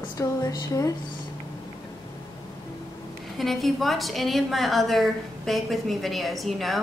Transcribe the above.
It's delicious. And if you've watched any of my other Bake With Me videos, you know